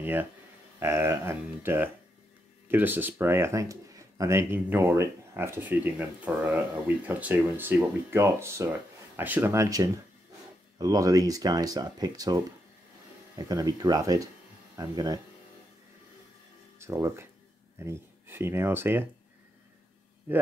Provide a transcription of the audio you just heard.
And give this a spray, I think, and then ignore it after feeding them for a week or two and see what we've got. So I should imagine a lot of these guys that I picked up are going to be gravid. I'm going to sort of look, any females here?